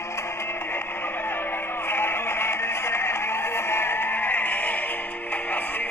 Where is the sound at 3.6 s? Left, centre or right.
Left.